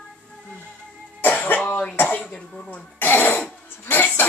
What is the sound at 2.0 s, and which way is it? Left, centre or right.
Throat clearing, left.